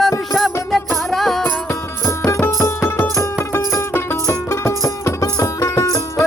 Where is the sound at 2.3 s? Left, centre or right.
Left.